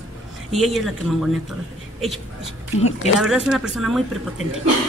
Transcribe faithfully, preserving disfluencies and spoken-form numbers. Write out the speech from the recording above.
Y ella es la que mangonea toda la feria. Ella, ella. Y la verdad es una persona muy prepotente.